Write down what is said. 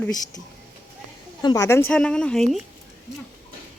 বৃষ্টি। বাদাম ছাড়া লাগানো হয়নি।